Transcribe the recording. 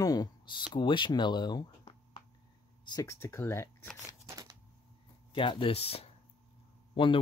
Squishmallow, 6 to collect. Got this Wonder